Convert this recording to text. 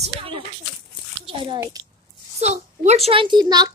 Try to like. So we're trying to knock.